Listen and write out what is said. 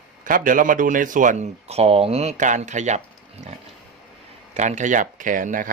ครับเดี๋ยวเรามาดูในส่วนของการขยับนะ การขยับแขนนะค